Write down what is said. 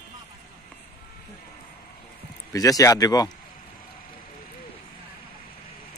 ꯕꯤꯖꯦꯁ ꯌꯥꯗ꯭ꯔꯤꯕꯣ?